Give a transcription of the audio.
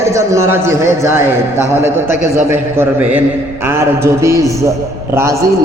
জন্য রাজি হয়ে যায় তাহলে তো তাকে জবেহ করবেন, আর যদি রাজি।